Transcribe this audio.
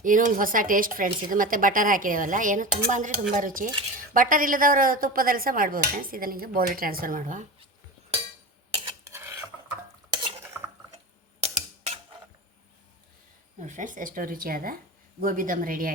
ಏನೋ ಒಂದು ಹೊಸ ಟೇಸ್ಟ್ ಫ್ರೆಂಡ್ಸ್ ಇದು. ಮತ್ತು ಬಟರ್ ಹಾಕಿದೇವಲ್ಲ, ಏನು ತುಂಬ ಅಂದರೆ ತುಂಬ ರುಚಿ. ಬಟರ್ ಇಲ್ಲದವರು ತುಪ್ಪದಲ್ಲಿ ಸಹ ಮಾಡ್ಬೋದು ಫ್ರೆಂಡ್ಸ್. ಇದನ್ನು ಈಗ ಬೌಲ್ ಟ್ರಾನ್ಸ್ಫರ್ ಮಾಡುವ. ನೋಡಿ ಫ್ರೆಂಡ್ಸ್, ಎಷ್ಟೋ ರುಚಿಯಾದ ಗೋಬಿ ದಮ್ ರೆಡಿ.